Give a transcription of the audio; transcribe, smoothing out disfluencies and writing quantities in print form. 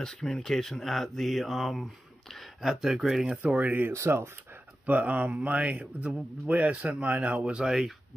Miscommunication at the grading authority itself. But the way I sent mine out was I